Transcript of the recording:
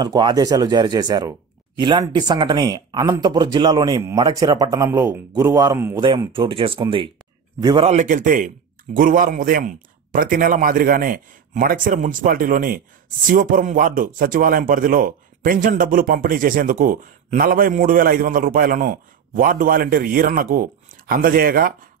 ఆదేశాలు జారీ చేశారు. ఇలాంటి సంఘటన అనంతపురం జిల్లాలోని మడకశిర పట్టణంలో గురువారం ఉదయం చోటు చేసుకుంది. వివరాల్లోకెళ్తే గురువారం ఉదయం ప్రతి నెల మాదిరిగానే మడకశిర మున్సిపాలిటీలోని శివపురం వార్డు సచివాలయం పరిధిలో పెన్షన్ డబ్బులు పంపిణీ చేసేందుకు 43,500 రూపాయలను వార్డు వాలంటీర్ ఈరన్నకు అందజేయగా,